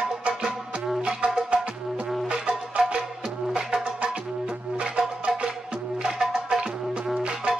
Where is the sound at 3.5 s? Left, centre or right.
Right.